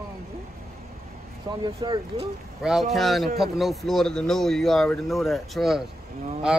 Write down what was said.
Show 'em your shirt, dude. Broward County, Pompano, Florida, to know you already know that. Trust. You know?